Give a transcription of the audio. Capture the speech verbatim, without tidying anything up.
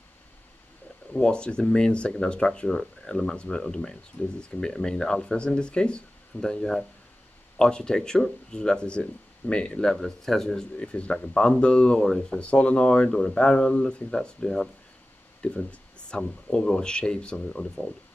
What is the main secondary structure elements of the domain? So this is, can be mainly alphas in this case. And then you have architecture, so that is a main level. It tells you if it's like a bundle or if it's a solenoid or a barrel, things like that. So you have different some overall shapes of the, of the fold.